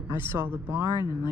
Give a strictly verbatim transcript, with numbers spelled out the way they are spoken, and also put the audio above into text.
I saw the barn and I